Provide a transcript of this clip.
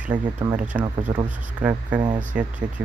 लगी तो मेरे चैनल को ज़रूर सब्सक्राइब करें। ऐसी अच्छी अच्छी।